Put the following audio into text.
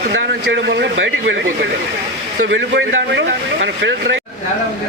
దానం చేయడం వల్ల బయటికి వెళ్ళిపోతుంది. సో వెళ్ళిపోయిన దాంట్లో మనం ఫిల్టర్.